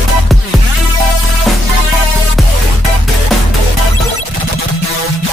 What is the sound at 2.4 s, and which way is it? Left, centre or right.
Music, centre.